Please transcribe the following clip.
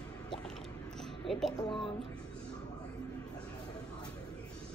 Yeah, okay. A bit long.